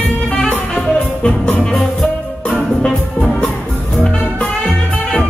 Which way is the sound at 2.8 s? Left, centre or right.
Centre.